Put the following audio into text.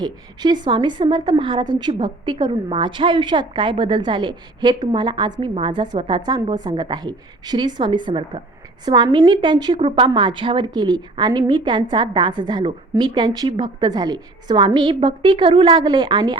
श्री स्वामी समर्थ महाराजांची भक्ती करून माझ्या आयुष्यात काय बदल झाले हे तुम्हाला आज मी माझा स्वतःचा अनुभव सांगत आहे. श्री स्वामी समर्थ. स्वामींनी त्यांची कृपा माझ्यावर केली आणि मी त्यांचा दास झालो. मी त्यांची भक्त झाले. स्वामी भक्ती करू लागले आणि.